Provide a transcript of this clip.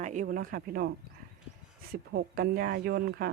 เอวเนาะค่ะพี่น้อง 16 กันยายนค่ะ